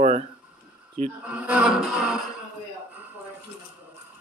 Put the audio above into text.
Or do you?